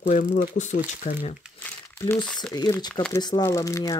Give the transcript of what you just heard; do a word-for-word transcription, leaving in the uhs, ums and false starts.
Мыло кусочками. Плюс Ирочка прислала мне.